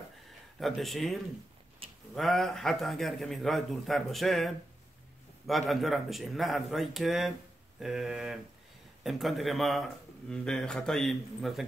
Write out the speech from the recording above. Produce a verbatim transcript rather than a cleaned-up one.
رد بشیم و حتی اگر کمی راه دورتر باشه باید آنجا رد بشیم، نه از راهی که امکان داره ما به خطایی.